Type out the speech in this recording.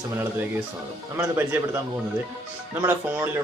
മലയാളത്തിലേക്ക് സ്വാഗതം. നമ്മളിന്ന് പരിചയപ്പെടുത്താൻ പോകുന്നത് നമ്മുടെ ഫോണിൽ.